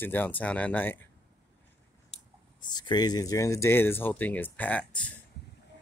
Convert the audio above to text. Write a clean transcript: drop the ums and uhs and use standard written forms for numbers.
Downtown at night. It's crazy. During the day, this whole thing is packed.